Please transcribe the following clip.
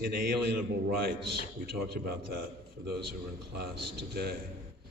Inalienable rights. We talked about that for those who were in class today.